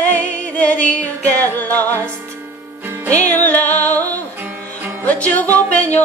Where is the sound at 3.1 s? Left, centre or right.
Centre.